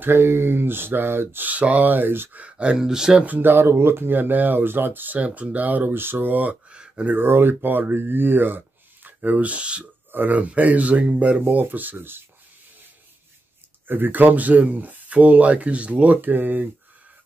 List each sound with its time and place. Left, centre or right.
0.0 s speech: right
1.4 s speech: right
2.5 s speech: centre
3.3 s speech: right
5.2 s speech: right
5.9 s speech: right
6.7 s a sound: right
7.2 s speech: right
10.1 s speech: right
13.8 s speech: right